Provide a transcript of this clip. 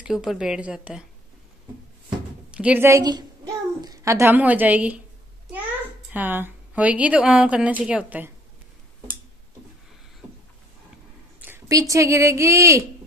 के ऊपर बैठ जाता है, गिर जाएगी। हाँ धम हो जाएगी। हाँ होएगी तो ऑ करने से क्या होता है, पीछे गिरेगी।